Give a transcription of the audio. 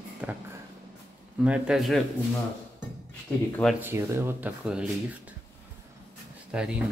Так, на этаже у нас 4 квартиры, вот такой лифт. Старинный.